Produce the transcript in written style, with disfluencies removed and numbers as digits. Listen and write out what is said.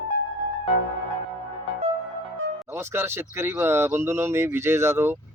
नमस्कार शेतकरी बंधूंनो, मी विजय जाधव.